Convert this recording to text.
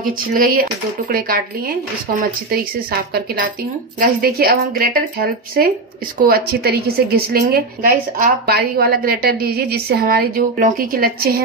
छिल गई है, दो टुकड़े काट लिए, इसको हम अच्छी तरीके से साफ करके लाती हूँ। गाइस देखिए, अब हम ग्रेटर हेल्प से इसको अच्छी तरीके से घिस लेंगे। गाइस आप बारीक वाला ग्रेटर लीजिए, जिससे हमारे जो लौकी के लच्छे हैं।